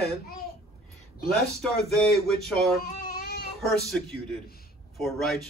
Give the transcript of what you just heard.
Blessed are they which are persecuted for righteousness.